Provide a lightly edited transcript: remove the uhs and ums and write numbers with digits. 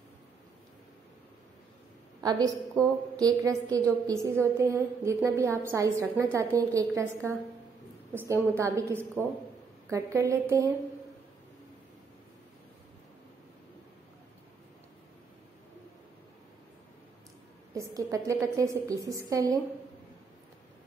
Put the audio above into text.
अब इसको केक रस के जो पीसेस होते हैं, जितना भी आप साइज़ रखना चाहते हैं केक रस का, उसके मुताबिक इसको कट कर लेते हैं। इसके पतले पतले से पीसेस कर लें।